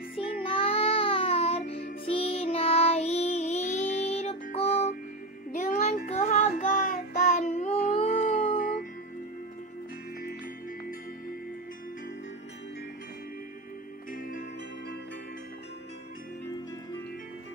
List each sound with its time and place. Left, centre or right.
0.4 s music: left
5.5 s child singing: left
8.1 s howl: left
14.1 s music: left